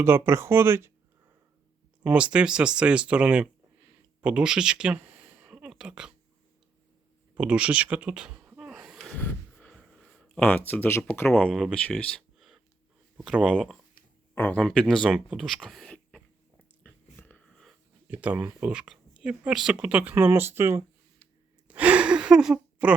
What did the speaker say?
Сюди приходить, вмостився з цієї сторони подушечки. Отак. Подушечка тут. А, це навіть покривало, вибачаюсь. Покривало. А, там під низом подушка. І там подушка. І персику так намостили.